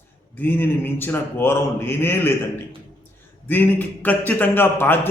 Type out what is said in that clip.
దీనిని మించిన ఘోరం లేనే లేదండి. దీనికి ఖచ్చితంగా బాధ్యత.